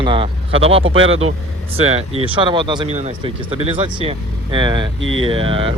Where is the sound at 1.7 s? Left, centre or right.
Centre.